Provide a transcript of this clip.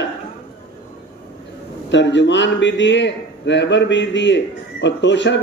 तर्जुमान भी दिए, रहबर भी दिए और तोशा।